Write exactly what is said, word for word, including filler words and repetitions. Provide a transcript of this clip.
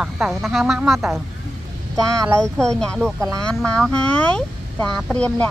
ទៅទៅហៅម៉ាក់មកទៅចាឥឡូវឃើញអ្នកលក់កឡានមកហើយចាត្រៀមអ្នក។